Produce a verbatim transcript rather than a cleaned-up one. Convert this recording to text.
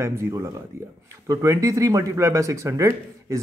Time zero लगा दिया। तो twenty three multiply by six hundred is.